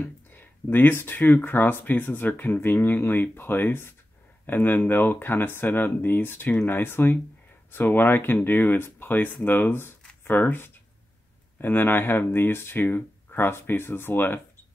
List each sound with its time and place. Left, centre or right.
0.0 s speech: left